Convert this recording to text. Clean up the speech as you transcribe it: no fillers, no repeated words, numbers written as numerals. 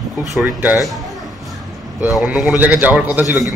খুব শরীর টায়ার্ড। তো অন্য কোনো জায়গায় যাওয়ার কথা ছিল, কিন্তু।